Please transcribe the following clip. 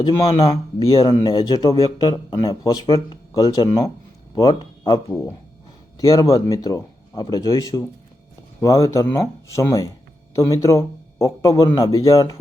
અજમાના બિયારણને એઝોટોબેક્ટર અને ફોસ્ફેટ કલ્ચરનો પટ આપવો. ત્યારબાદ મિત્રો, આપણે જોઈશું વાવેતરનો સમય. તો મિત્રો, ઓક્ટોબરના બીજા